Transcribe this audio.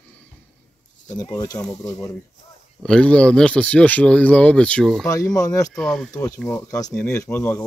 Da ne povećamo broj borbi. A izgleda nešto si još izgleda obećao. Pa ima nešto, ali to ćemo kasnije, nećemo odmah.